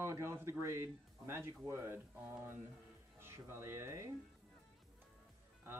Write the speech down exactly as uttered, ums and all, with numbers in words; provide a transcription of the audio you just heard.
Oh, going for the greed. Magic word on Chevalier.